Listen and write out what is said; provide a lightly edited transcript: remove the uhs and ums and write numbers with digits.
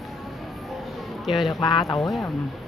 Chưa được 3 tuổi.